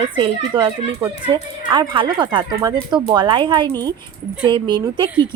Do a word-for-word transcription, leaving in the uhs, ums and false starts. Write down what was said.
Selfie তোলাতুলি করছে। আর ভালো কথা, তোমাদের তো বলাই হয়নি যে মেনুতে কী কী।